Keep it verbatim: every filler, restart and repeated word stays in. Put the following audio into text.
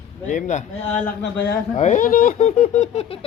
Game na. May alak na ba yan? Ayun oh.